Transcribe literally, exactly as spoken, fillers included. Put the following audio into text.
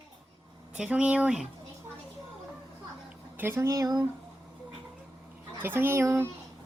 죄송해요 해. 죄송해요. 죄송해요.